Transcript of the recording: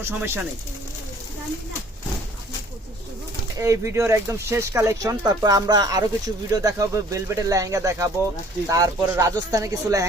সমস্যা নেই। এই ভিডিওর একদম শেষ কালেকশন। তারপর আমরা আরো কিছু ভিডিও দেখাবো, ভেলভেটের লেহেঙ্গা দেখাবো, তারপরে রাজস্থানে কিছু লেহেঙ্গা।